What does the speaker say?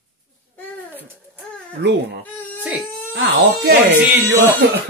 L'uno. Sì. Ah, ok. Consiglio.